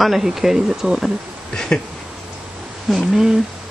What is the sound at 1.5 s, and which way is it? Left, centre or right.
Speech, centre.